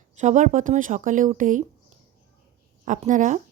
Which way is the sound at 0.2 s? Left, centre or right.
Right.